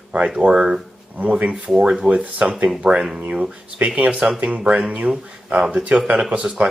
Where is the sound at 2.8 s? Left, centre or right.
Centre.